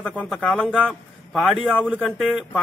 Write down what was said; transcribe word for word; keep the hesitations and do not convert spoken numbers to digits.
కొంతకాలంగా పాడి ఆవుల కంటే.